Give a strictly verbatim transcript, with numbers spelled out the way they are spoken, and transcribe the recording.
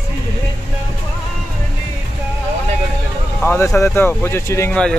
আমাদের সাথে তো প্রচুর চিটিংবাজ।